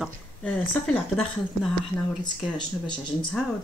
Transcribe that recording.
صافي العقدة خلطناها حنا، وريتك شنو باش عجنتها.